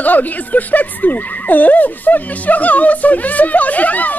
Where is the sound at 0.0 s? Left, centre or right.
Left.